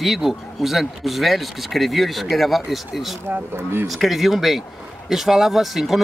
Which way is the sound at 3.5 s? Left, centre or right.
Right.